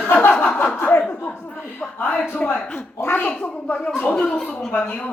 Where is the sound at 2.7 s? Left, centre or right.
Left.